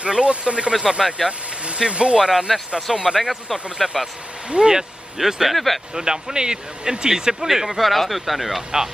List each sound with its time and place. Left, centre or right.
0.0 s speech: right
0.7 s speech: centre
1.7 s speech: right
2.1 s speech: centre
5.1 s speech: centre
5.9 s speech: centre
7.4 s speech: centre